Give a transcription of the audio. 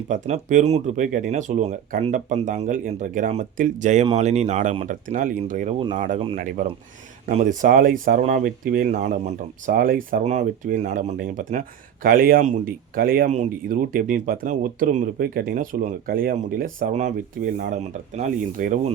பார்த்தீங்கன்னா பெருங்குற்று போய் கேட்டிங்கன்னா சொல்லுவாங்க. கண்டப்பந்தாங்கல் என்ற கிராமத்தில் ஜெயமாலினி நாடக மன்றத்தினால் இன்று இரவு நாடகம் நடைபெறும். நமது சாலை சரவணா வெற்றிவேல் நாடகமன்றம், சாலை சரவணா வெற்றிவேல் நாடகமன்றம் பார்த்தீங்கன்னா கலையாமுண்டி. இது ரூட் எப்படின்னு பார்த்தீங்கன்னா உத்தரவு போய் கேட்டிங்கன்னா சொல்லுவாங்க. கலையாமுண்டியில் சரவணா வெற்றிவேல் நாடகமன்றத்தினால் இன்று இரவு.